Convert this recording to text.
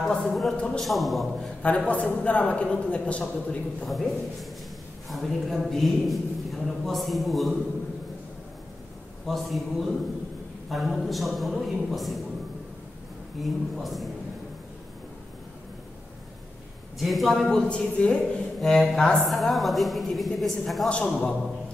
Possible অর্থ হলো সম্ভব। তাহলে পসিবল দ্বারা আমাকে নতুন একটা শব্দ তৈরি করতে হবে। আমি লিখলাম বি, এখানে হলো পসিবল, পসিবল, তার নতুন শব্দ হলো ইম্পসিবল, ইম্পসিবল। যেহেতু আমি বলছি যে গাছ ছাড়া আমাদের পৃথিবীতে বেঁচে থাকা অসম্ভব।